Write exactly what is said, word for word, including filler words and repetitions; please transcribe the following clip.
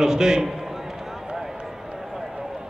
State.